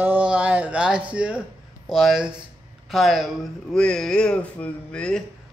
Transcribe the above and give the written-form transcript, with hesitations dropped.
Last year was kind of weird year for me.